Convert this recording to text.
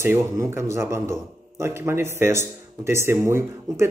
Senhor nunca nos abandona. Então aqui manifesto um testemunho, um pedaço.